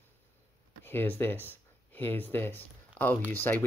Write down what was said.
Here's this. Here's this. Oh, you say we